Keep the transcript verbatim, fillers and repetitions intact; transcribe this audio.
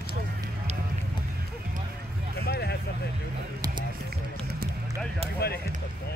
That might have had something to do with the pocket. You might have hit the ball.